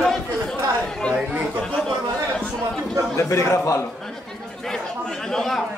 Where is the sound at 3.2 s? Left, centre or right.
Left.